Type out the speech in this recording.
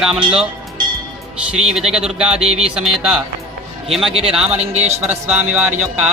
గ్రామంలో శ్రీ విజయదుర్గాదేవి సమేత హిమగిరి రామలింగేశ్వర స్వామి వారి యొక్క